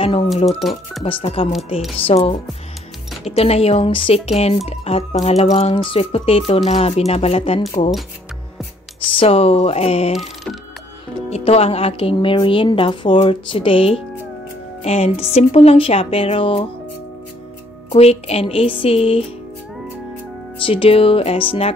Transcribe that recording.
Anong luto, basta kamote. So, ito na yung second at pangalawang sweet potato na binabalatan ko. So, ito ang aking merienda for today. And simple lang siya pero quick and easy to do a snack.